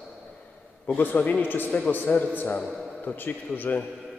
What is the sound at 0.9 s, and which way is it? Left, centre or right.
A man's voice, left.